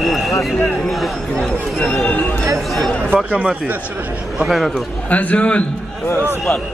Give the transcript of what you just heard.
Fakka Mati. Axayna. Azul.